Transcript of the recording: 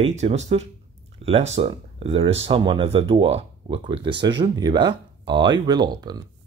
8 يا مستر. Listen, there is someone at the door. و quick decision، يبقى I will open.